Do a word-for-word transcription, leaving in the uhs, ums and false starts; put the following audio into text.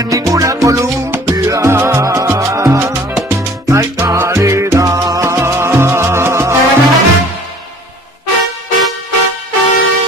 Ninguna Columbia hay caridad.